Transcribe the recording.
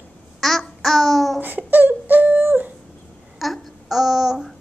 Uh-oh. Uh-oh.